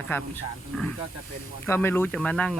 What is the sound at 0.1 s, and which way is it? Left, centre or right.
Speech, centre.